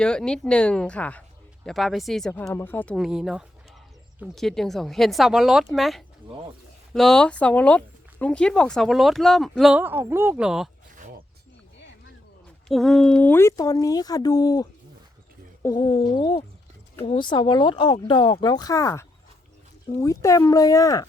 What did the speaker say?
เยอะนิดนึงค่ะ เดี๋ยวป้าไปซี่จะพามาเข้าตรงนี้เนาะลุงคิดยังส่งเห็นเสาวรสไหม เหรอเสาวรสลุงคิดบอกเสาวรสเริ่มเหรอออกลูกเหรอโอ้โหตอนนี้ค่ะดู โอ้โหโอ้โหเสาวรสออกดอกแล้วค่ะอุ้ยเต็มเลยอะ